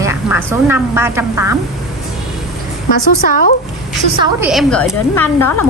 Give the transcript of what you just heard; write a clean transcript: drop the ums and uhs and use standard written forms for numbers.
Mã số 5 380. Mã số 6. Số 6 thì em gửi đến anh đó là.